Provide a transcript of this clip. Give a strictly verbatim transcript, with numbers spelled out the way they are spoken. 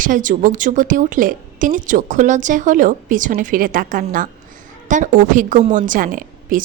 যুবক যুবতী উঠলে তিনি চক্ষু লজ্জায় হলেও পিছনে ফিরে তাকান না। তার অভিজ্ঞ মন জানে।